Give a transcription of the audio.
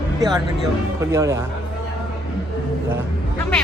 พี่ออนคนเดียว คนเดียวเลยเหรอ เหรอ น้องแหม่